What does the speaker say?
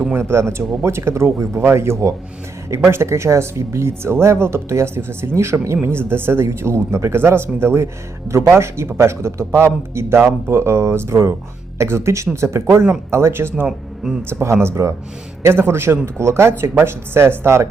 Тому я нападаю на цього ботика другого і вбиваю його. Як бачите, качаю свій бліц level, тобто я стаю все сильнішим, і мені за це дають лут. Наприклад, зараз мені дали дробаш і ППшку, тобто pump і dump зброю. Екзотично, це прикольно, але, чесно, це погана зброя. Я знаходжу ще одну таку локацію, як бачите, це стара.